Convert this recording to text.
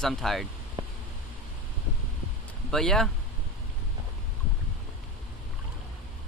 I'm tired. But yeah.